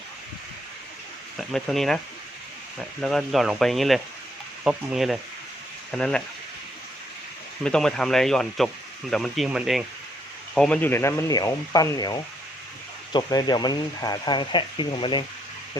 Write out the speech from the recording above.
เม็ดเท่านี้นะ แล้วก็หย่อนลงไปอย่างนี้เลย ป๊บอย่างนี้เลย แค่นั้นแหละ ไม่ต้องไปทำอะไรหย่อนจบเดี๋ยวมันกินมันเอง เพราะมันอยู่ในนั้นมันเหนียวมันปั้นเหนียว จบเลยเดี๋ยวมันหาทางแทะกินของมันเอง